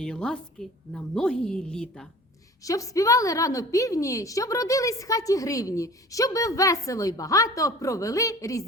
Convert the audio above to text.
Ласки на многії літа. Щоб співали рано півні, щоб родились в хаті гривні, щоби весело й багато провели.